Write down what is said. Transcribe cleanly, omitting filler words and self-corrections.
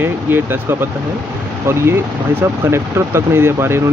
ये टच का पत्ता है और ये भाई साहब कनेक्टर तक नहीं दे पा रहे इन्होंने।